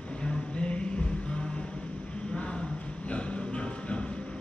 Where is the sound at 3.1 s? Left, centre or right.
Left.